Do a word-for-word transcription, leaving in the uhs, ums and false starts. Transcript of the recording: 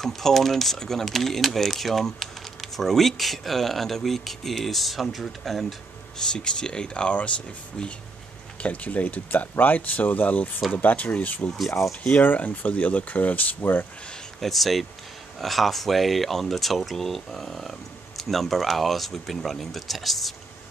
Components are gonna be in vacuum for a week, uh, and a week is hundred and sixty-eight hours if we calculated that right. So that'll for the batteries will be out here, and for the other curves we're, let's say, uh, halfway on the total um, number of hours we've been running the tests.